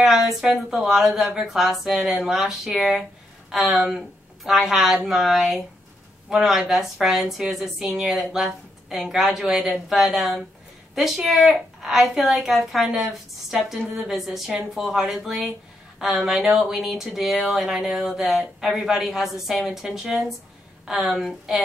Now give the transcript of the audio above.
I was friends with a lot of the upperclassmen, and last year I had one of my best friends who was a senior that left and graduated. But this year I feel like I've kind of stepped into the position full-heartedly. I know what we need to do, and I know that everybody has the same intentions. And